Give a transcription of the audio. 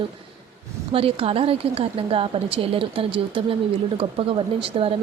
వారి యొక్క అనారోగ్యం కారణంగా ఆ పని చేయలేరు. తన జీవితంలో మీ విలువను గొప్పగా వర్ణించడం ద్వారా.